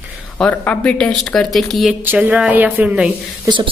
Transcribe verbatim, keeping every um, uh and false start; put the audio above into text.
और अब भी टेस्ट करते कि ये चल रहा है या फिर नहीं। तो सबसे।